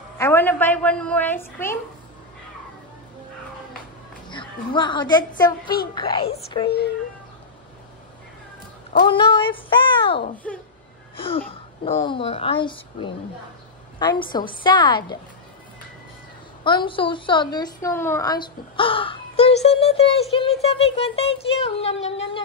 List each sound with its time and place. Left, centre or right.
0.2 s a woman's voice: centre
4.3 s a woman's voice: centre
9.0 s a woman's voice: centre
10.3 s a child's voice: centre
11.1 s a woman's voice: left
16.6 s a woman's voice: centre